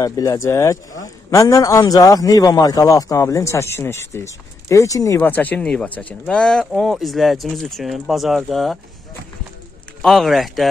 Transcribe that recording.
Biləcək. Məndən ancaq Niva markalı avtomobilin çəkişini istəyir. Deyir ki, Niva çəkin, Niva çəkin. Və o izləyicimiz üçün bazarda ağ rəngdə.